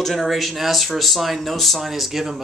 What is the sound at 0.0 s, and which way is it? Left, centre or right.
Speech, centre.